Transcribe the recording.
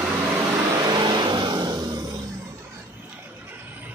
(no speech)